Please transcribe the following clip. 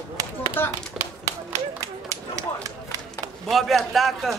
Bob ataca.